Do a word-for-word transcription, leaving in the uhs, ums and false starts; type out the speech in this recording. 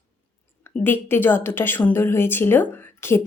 দেখতে যতটা সুন্দর হয়েছিল, খেতে।